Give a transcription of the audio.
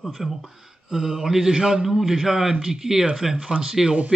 Enfin bon, on est déjà, nous, déjà impliqués, enfin français, européens.